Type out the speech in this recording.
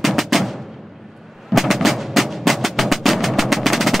(no speech)